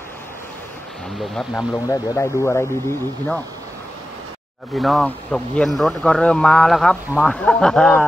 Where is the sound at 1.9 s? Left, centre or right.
Centre.